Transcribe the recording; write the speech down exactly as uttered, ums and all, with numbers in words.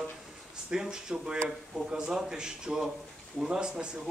З тим, щоб показати, що у нас на сьогодні.